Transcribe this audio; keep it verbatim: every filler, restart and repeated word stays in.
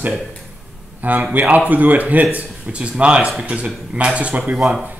Said. Um, we output the word hit, which is nice because it matches what we want.